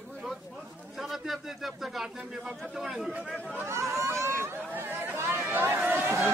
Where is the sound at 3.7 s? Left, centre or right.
Right.